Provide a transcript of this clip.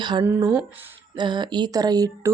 ಹಣ್ಣು ಈ ಥರ ಇಟ್ಟು.